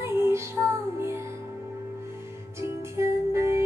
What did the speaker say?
少年，今天没。